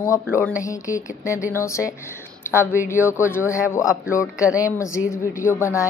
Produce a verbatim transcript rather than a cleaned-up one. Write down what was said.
Upload नहीं की कितने दिनों से। आप वीडियो को जो है वो अपलोड करें, मज़ीद वीडियो बनाएं।